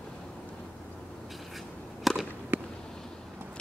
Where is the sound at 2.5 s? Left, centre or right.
Right.